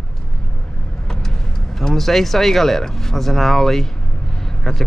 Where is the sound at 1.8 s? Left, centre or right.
Centre.